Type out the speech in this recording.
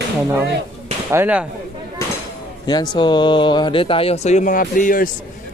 Ano? Ayun na. Yan, so dito tayo. So yung mga players.